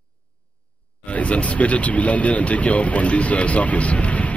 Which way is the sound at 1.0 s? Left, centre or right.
Left.